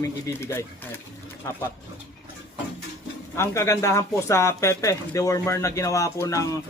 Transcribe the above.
Ibibigay. Ayan, apat. Ang kagandahan po sa Pepe dewormer na ginawa po ng